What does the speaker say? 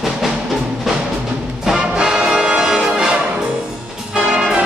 (no speech)